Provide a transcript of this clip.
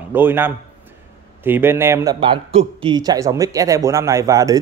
Đôi năm. Thì bên em đã bán cực kỳ chạy dòng mic SE45 này và đến.